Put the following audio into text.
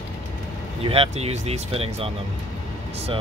You have to use these fittings on them. So.